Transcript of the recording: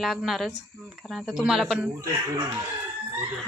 लागणारच, कारण आता तुम्हाला पण. उद्याच करून. उद्या.